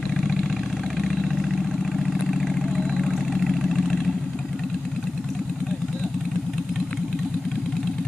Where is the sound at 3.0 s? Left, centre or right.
Centre.